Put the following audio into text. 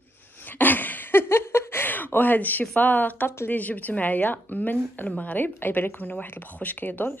وهذا الشيء فقط اللي جبت معايا من المغرب. اي بالكم هنا واحد البخوش كيدور.